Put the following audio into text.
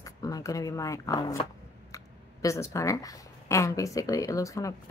Gonna be my business planner, and basically it looks kind of